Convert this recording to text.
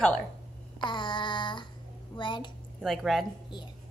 Color? Red. You like red? Yeah.